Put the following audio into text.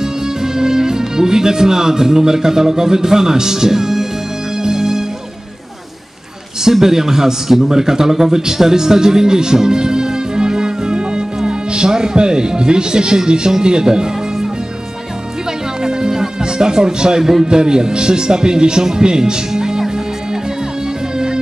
Bouvier de Flandre, numer katalogowy 12. Siberian Husky, numer katalogowy 490. Shar-Pei 261. Staffordshire Bull Terrier 355.